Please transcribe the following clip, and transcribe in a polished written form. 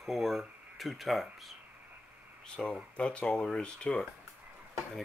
core two times. So that's all there is to it. And